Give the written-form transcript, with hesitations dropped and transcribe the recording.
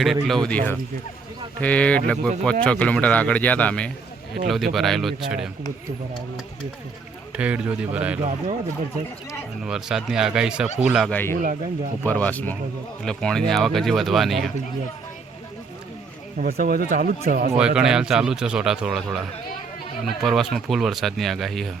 એટલો સુધી હ. ઠેઠ લગભગ 5-6 કિલોમીટર આગળ ગયા હતા અમે, એટલો સુધી ભરાયેલો જ છે ડેમ. બધું ભરાયેલું. ઠેઠ જોધી ભરાયેલો. આજે હો જબરજસ્ત. અને વરસાદની આગાહી છે, ફૂલ આગાહી છે ઉપરવાસમાં, એટલે પાણીની આવક હજી વધવાની છે. વરસાદ હોય તો ચાલુ જ છે. હોય કણે હાલ ચાલુ જ છે સોટા થોડા થોડા, અને ઉપરવાસમાં ફૂલ વરસાદની આગાહી છે.